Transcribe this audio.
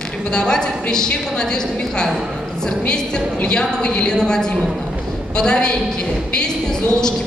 Преподаватель Прищепа Надежда Михайловна, концертмейстер Ульянова Елена Вадимовна. Подовейки. Песня «Золушки».